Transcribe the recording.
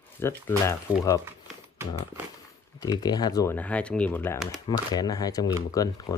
Rất là phù hợp. Đó. Thì cái hạt dổi là 200.000 một lạng này, mắc khén là 200.000 một cân. Còn